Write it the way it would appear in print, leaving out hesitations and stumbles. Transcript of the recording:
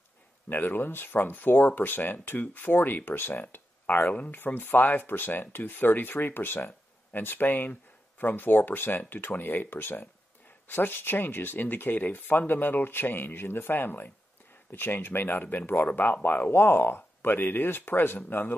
Netherlands from 4% to 40%, Ireland from 5% to 33%, and Spain from 4% to 28%. Such changes indicate a fundamental change in the family. The change may not have been brought about by a law, but it is present nonetheless.